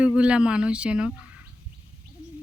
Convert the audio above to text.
গুলা মানুষ যেন।